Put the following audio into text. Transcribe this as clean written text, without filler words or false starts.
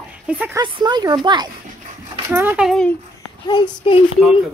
He's like, I smell your butt. Hi. Hi, Spanky.